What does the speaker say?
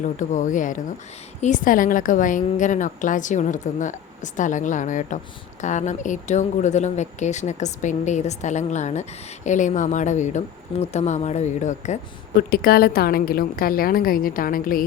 പോവുകയായിരുന്നു. ഈ സ്ഥലങ്ങളൊക്കെ ഭയങ്കര നൊക്ലാച്ചി ഉണർത്തുന്ന സ്ഥലങ്ങളാണ് കേട്ടോ. കാരണം ഏറ്റവും കൂടുതലും വെക്കേഷനൊക്കെ സ്പെൻഡ് ചെയ്ത സ്ഥലങ്ങളാണ് ഇളയ മാമാടെ വീടും മൂത്ത മാമാടെ വീടും ഒക്കെ. കുട്ടിക്കാലത്താണെങ്കിലും കല്യാണം കഴിഞ്ഞിട്ടാണെങ്കിലും.